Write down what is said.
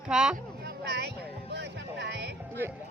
ค่ะ ช่องไหนยูทูบเบอร์ช่องไหน